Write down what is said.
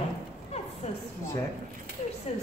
That's so smart. Set. You're so